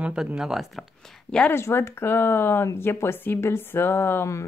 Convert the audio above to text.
Mult pe dumneavoastră. Iarăși văd că e posibil să